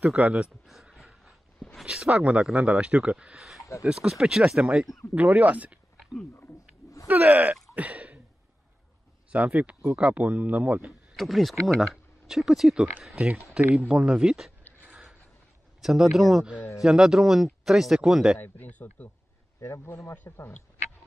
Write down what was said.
Știu că anul ăsta. Ce să fac, mă, dacă n-am dat la știu că. Cu speciile astea mai glorioase. Du-te! S-am fi cu capul în nămol. Tu prins cu mâna. Ce-ai pățit tu? Te-ai îmbolnăvit? Ți-am dat drumul în 3 secunde. Ai prins-o tu. Era bun, nu mă așteptam asta.